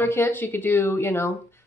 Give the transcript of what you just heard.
Kids, you could do, you know,